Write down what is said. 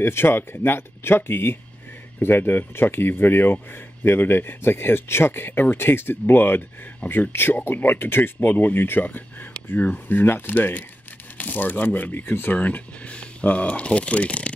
If Chuck, not Chucky, because I had the Chucky video the other day. It's like, has Chuck ever tasted blood? I'm sure Chuck would like to taste blood, wouldn't you, Chuck? You're not today, as far as I'm going to be concerned. Hopefully.